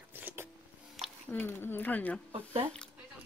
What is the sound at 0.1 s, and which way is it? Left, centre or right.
Vehicle, right.